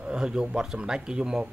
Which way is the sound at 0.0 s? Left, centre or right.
Centre.